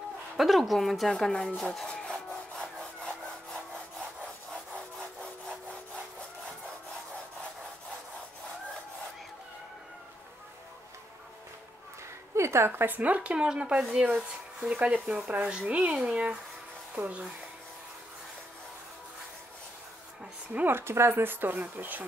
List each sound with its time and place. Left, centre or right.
0.4 s speech: centre
1.1 s speech: centre
1.9 s wood: centre
12.4 s speech: right
20.6 s speech: right